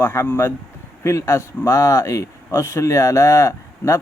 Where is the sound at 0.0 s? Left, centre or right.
Left.